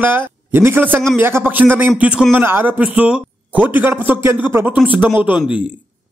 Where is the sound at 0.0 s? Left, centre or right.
Right.